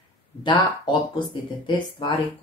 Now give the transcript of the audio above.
Da otpustite te stvari.